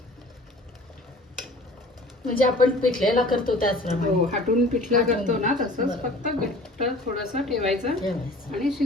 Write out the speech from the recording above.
म्हणजे आपण पिठलेला करतो त्याचप्रमाणे. हो, हाटून पिठलं करतो ना तसंच, फक्त घट्ट थोडंसं ठेवायचं ठेवायचं. आणि.